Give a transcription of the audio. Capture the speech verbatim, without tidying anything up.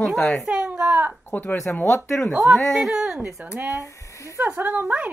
日本対戦がコートバリ戦も終わってるんですね。終わってるんですよね。実はそれの前に。